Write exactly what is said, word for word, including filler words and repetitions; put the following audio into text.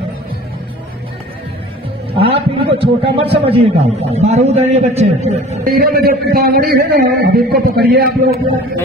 आप इनको छोटा मत समझिएगा, बारूद है ये बच्चे। में जो टांगड़ी है ना, अब इनको पकड़िए आप लोग।